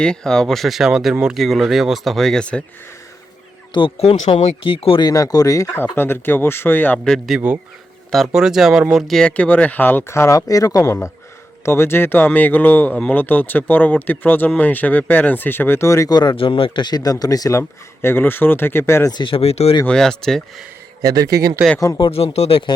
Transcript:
অবশেষে আমাদের মুরগিগুলোর এই অবস্থা হয়ে গেছে। তো কোন সময় কি করি না করি আপনাদেরকে অবশ্যই আপডেট দিব। তারপরে যে আমার মুরগি একেবারে হাল খারাপ এরকমও না, তবে যেহেতু আমি এগুলো মূলত হচ্ছে পরবর্তী প্রজন্ম হিসেবে প্যারেন্টস হিসেবে তৈরি করার জন্য একটা সিদ্ধান্ত নিয়েছিলাম, এগুলো শুরু থেকে প্যারেন্টস হিসেবেই তৈরি হয়ে আসছে। এদেরকে কিন্তু এখন পর্যন্ত দেখেন।